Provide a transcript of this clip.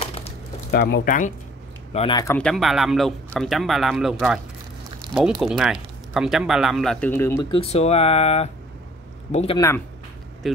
Rồi màu trắng, loại này 0.35 luôn, 0.35 luôn. Rồi bốn cuộn này 0.35 là tương đương với cước số 4.5. Tương